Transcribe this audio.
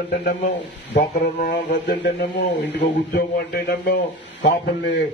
అంటే నమ్మాం, డ్వాక్రా రుణాలు రద్దు అంటే నమ్మాం, ఇంటికి ఉద్యోగం అంటే నమ్మాం, కాపుల్ని.